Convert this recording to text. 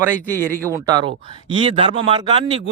ఎవరైతే ఎరిగి ఉంటారో ఈ ధర్మ మార్గాన్ని.